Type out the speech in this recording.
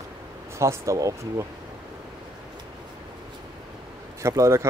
Fast, aber auch nur. Ich habe leider